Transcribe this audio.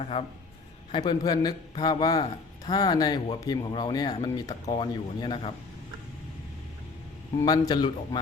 นะครับ ให้เพื่อนๆนึกภาพว่าถ้าในหัวพิมพ์ของเราเนี่ยมันมีตะกอนอยู่เนี่ยนะครับ มันจะหลุดออกมา